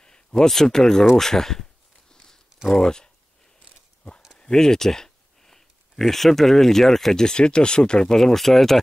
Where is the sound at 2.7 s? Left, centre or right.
Centre.